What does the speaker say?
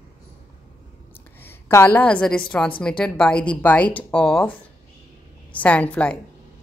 Kala Azar is transmitted by the bite of sandfly.